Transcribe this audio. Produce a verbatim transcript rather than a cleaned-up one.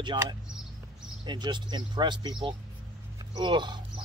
On it and just impress people. Oh my.